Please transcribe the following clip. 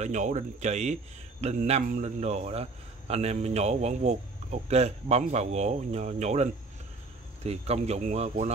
Để nhổ đinh chỉ, đinh năm, đinh đồ đó, anh em nhổ vẫn vô ok, bấm vào gỗ nhổ đinh. Thì công dụng của nó.